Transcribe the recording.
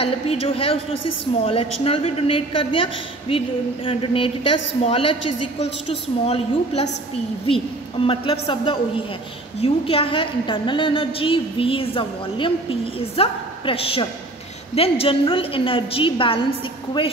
LP جو ہے، اس نوں اسیں سمال h نال وی ڈینوٹ کردے ہاں۔ We denote it as small h is equals to small u plus PV۔ مطلب سب دا اوہی ہے۔ U کیا ہے؟ Internal energy. V is the volume, P is the pressure. Then general energy balance equation.